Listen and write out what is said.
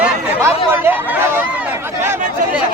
ಮಾಡ್ಕೊಳ್ಳಿ.